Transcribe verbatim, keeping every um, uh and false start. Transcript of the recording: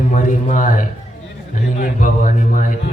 मरी माय आणि मी भवानी माय.